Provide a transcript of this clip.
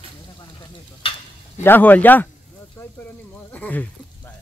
Ya, Joel, ya. No estoy, pero ni modo.